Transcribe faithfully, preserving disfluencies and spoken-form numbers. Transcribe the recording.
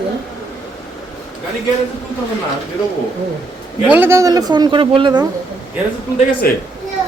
গাড়ি গ্যারেজে তুলতে হবে না, বেরোবো। বলে দাও তাহলে, ফোন করে বলে দাও। গ্যারেজে তুলতে গেছে।